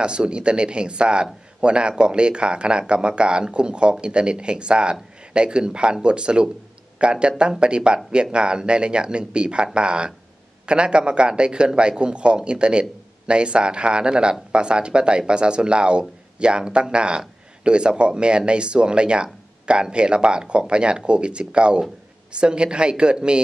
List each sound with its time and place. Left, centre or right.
0.0 s speech: right